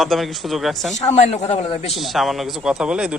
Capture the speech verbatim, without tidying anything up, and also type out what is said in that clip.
দরদামের কি সুযোগ রাখছেন? সামান্য কথা বলা যায়, বেশি না। সামান্য কিছু কথা বলে এই।